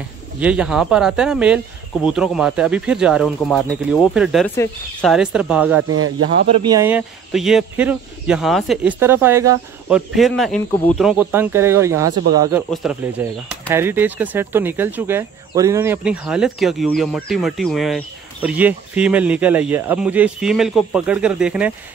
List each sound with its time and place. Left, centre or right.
0.4 s speech: centre
5.9 s speech: right
6.5 s speech: centre